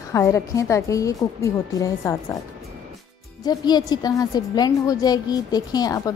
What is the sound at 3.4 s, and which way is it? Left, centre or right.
A woman's voice, centre.